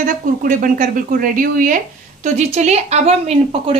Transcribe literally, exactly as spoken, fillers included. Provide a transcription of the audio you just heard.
ज़्यादा कुरकुरे बनकर बिल्कुल रेडी हुई है। तो जी चलिए अब हम इन पकौड़े।